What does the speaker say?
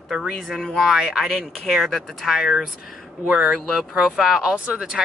The reason why I didn't care that the tires were low profile. Also, the